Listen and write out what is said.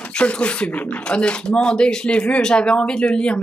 Je le trouve sublime. Honnêtement, dès que je l'ai vu, j'avais envie de le lire.